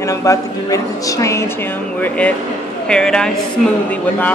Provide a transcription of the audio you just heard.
And I'm about to get ready to change him. We're at Paradise Smoothie with our